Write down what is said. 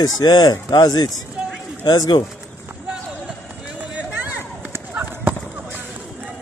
Yeah, that's it. Let's go.